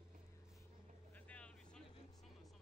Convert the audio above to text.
Reste derrière lui, sans main, sans main.